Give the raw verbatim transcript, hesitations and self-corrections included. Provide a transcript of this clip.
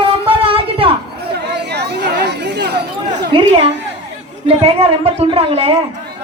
ஒன்பது ஆக்கிட்டோம். இரியா, இந்த பையன் ரொம்ப துண்டுறாங்களே.